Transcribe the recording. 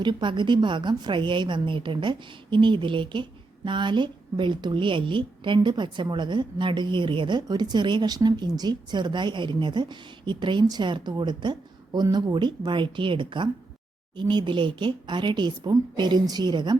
ഒരു പകുതി ഭാഗം ഫ്രൈ ആയി വന്നിട്ടുണ്ട്. ഇനി ഇതിലേക്ക് 4 വെളുത്തുള്ളി അല്ലി, 2 പച്ചമുളക് നടുകീറിയത്, ഒരു ചെറിയ കഷ്ണം ഇഞ്ചി ചെറുതായി അരിഞ്ഞത് ഇത്രയും ചേർത്ത് കൊടുത്ത് ഒന്നുകൂടി വഴറ്റിയെടുക്കാം. ഇനി ഇതിലേക്ക് 1/2 ടീസ്പൂൺ പെരുംജീരകം.